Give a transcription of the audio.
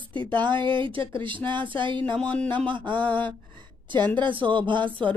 స్థితాయై చ కృష్ణాసాయి నమో నమః. చంద్రశోభా.